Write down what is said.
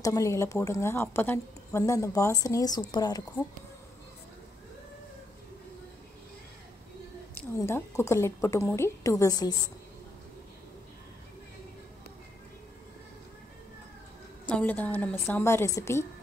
கொத்தமல்லி இலை போடுங்க. அப்போ தான் வந்து அந்த வாசனையே சூப்பராக இருக்கும். அவ்வளோதான். குக்கர் லிட் போட்டு மூடி 2 விசில்ஸ். அவ்வளோதான் நம்ம சாம்பார் ரெசிபி.